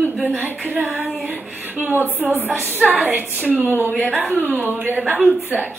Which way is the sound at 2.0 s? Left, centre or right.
Right.